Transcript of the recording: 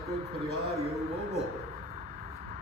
Good for the audio, we'll go.